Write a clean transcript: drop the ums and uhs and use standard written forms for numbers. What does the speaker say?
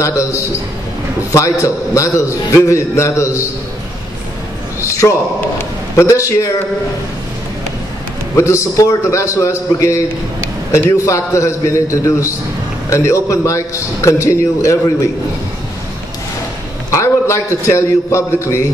Not as vital, not as vivid, not as strong. But this year, with the support of SOS Brigade, a new factor has been introduced, and the open mics continue every week. I would like to tell you publicly